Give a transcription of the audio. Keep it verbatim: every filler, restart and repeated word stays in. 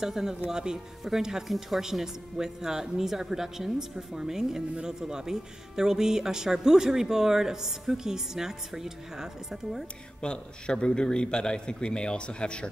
South end of the lobby, we're going to have contortionists with uh, Nizar Productions performing in the middle of the lobby. There will be a charcuterie board of spooky snacks for you to have. Is that the word? Well, charcuterie, but I think we may also have charcuterie.